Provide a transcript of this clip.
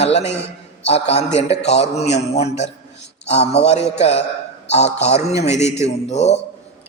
నల్లని ఆ కాంతి అంటే కారుణ్యము అంటారు. ఆ అమ్మవారి యొక్క ఆ కారుణ్యం ఏదైతే ఉందో